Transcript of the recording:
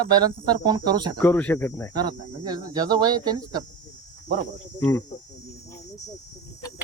बैलांचं तर कोण करू शकत करू शकत नाही. करत नाही. म्हणजे ज्याचं वय आहे त्यांनीच करतो, बरोबर. हम्म.